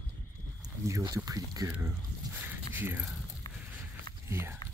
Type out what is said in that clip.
You're a pretty girl. Yeah. Yeah.